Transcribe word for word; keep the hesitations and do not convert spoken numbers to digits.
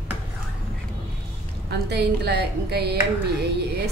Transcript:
అంతే. ఇందులో ఇంకా ఏం.